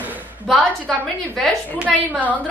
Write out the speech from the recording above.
Ba, që ta merrni vesh, puna ime ëndra.